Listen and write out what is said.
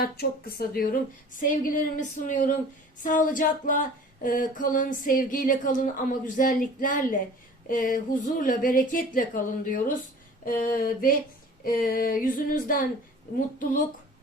Çok kısa diyorum. Sevgilerimi sunuyorum. Sağlıcakla kalın, sevgiyle kalın ama güzelliklerle, huzurla, bereketle kalın diyoruz. Ve yüzünüzden mutluluk,